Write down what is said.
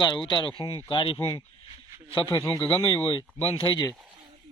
ઉતારો ફૂંક, કાળી ફૂંક, સફેદ ફૂંક કે ગમે એ હોય, બંધ થઈ જાય.